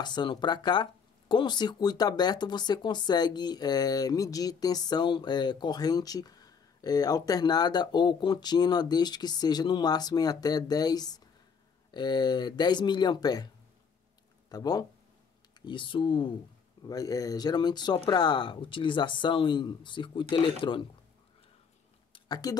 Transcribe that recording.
Passando para cá, com o circuito aberto você consegue medir tensão, corrente alternada ou contínua, desde que seja no máximo em até 10 miliampere, tá bom? Isso vai, geralmente só para utilização em circuito eletrônico. Aqui do